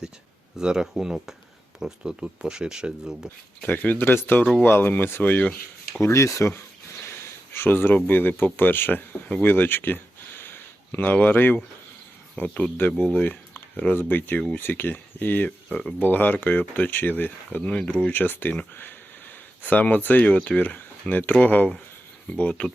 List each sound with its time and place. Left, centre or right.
0.5 s speech: centre
3.2 s speech: left
6.0 s speech: left
19.6 s speech: left